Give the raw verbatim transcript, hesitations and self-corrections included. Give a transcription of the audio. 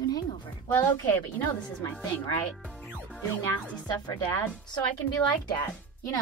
Hangover. Well, okay, but you know this is my thing, right? Doing nasty stuff for Dad so I can be like Dad. You know.